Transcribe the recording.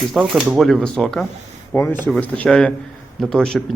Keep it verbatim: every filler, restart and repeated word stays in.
Підставка доволі висока, повністю вистачає для того, щоб